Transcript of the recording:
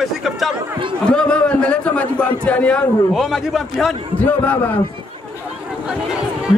Shika vitabu. Ndio baba, nimeleta majibu ya mtihani yangu. Oh, majibu ya mtihani. Ndio baba.